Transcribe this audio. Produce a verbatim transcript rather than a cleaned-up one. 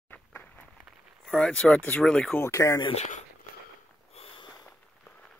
All right, so at this really cool canyon.